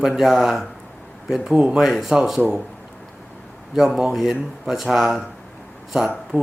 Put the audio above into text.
ปัญญาเป็นผู้ไม่เศร้าโศก ย่อมมองเห็นประชา สัตว์ผู้